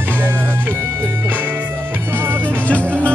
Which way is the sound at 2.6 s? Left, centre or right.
Left.